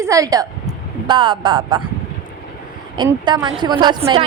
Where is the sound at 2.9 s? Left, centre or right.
Centre.